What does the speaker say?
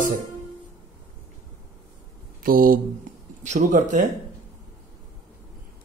से। तो शुरू करते हैं।